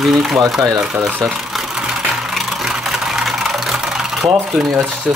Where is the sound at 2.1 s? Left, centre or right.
Centre.